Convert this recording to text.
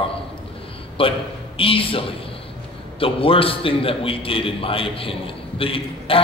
But easily, the worst thing that we did, in my opinion, the